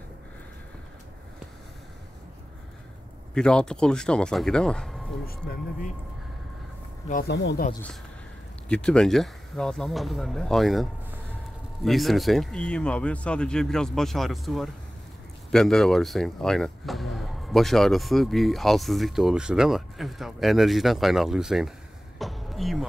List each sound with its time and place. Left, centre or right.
3.3 s speech: centre
7.1 s speech: left
8.6 s speech: centre
22.2 s a sound: centre